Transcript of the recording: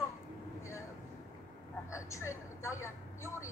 რომ ჩვენ ძალიან იური.